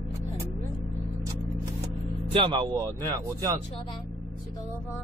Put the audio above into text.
很润。这样吧，我那样，我这样车呗，去兜兜风。